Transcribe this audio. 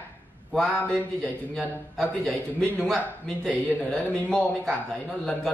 Qua bên cái giấy chứng nhận, cái giấy chứng minh đúng không ạ? Mình thể hiện ở đây là mình mò mình cảm thấy nó lần cận.